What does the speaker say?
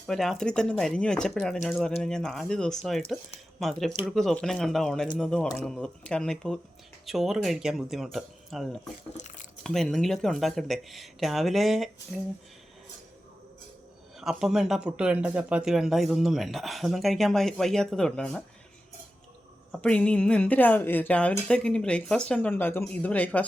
അപ്പോൾ രാത്രി തന്നെ അരിഞ്ഞ് വെച്ചപ്പോഴാണ് എന്നോട് പറയുന്നത്, ഞാൻ 4 ദിവസമായിട്ട് മധുരപ്പുഴുക്ക് സ്വപ്നം കണ്ടാൽ ഉണരുന്നതും ഉറങ്ങുന്നതും. കാരണം ഇപ്പോൾ ചോറ് കഴിക്കാൻ ബുദ്ധിമുട്ട് ആളിന്. അപ്പോൾ എന്തെങ്കിലുമൊക്കെ ഉണ്ടാക്കണ്ടേ. രാവിലെ അപ്പം വേണ്ട, പുട്ട് വേണ്ട, ചപ്പാത്തി വേണ്ട, ഇതൊന്നും വേണ്ട, അതൊന്നും കഴിക്കാൻ വയ്യാത്തത് കൊണ്ടാണ്. അപ്പോൾ ഇനി ഇന്ന് എന്ത് രാവിലത്തേക്ക് ഇനി ബ്രേക്ക്ഫാസ്റ്റ് എന്തുണ്ടാക്കും? ഇത് ബ്രേക്ക്ഫാസ്റ്റ്.